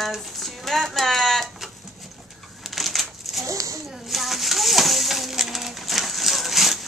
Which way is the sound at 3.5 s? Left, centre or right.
Right.